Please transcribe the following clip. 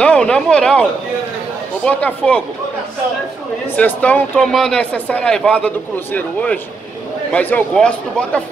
Não, na moral, ô Botafogo, vocês estão tomando essa saraivada do Cruzeiro hoje, mas eu gosto do Botafogo.